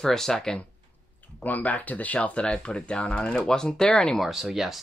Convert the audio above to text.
For a second. Went back to the shelf that I had put it down on, and it wasn't there anymore. So yes,